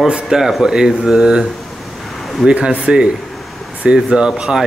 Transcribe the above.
First step is we can see the pipe.